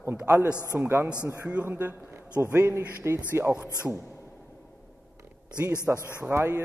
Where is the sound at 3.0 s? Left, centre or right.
Right.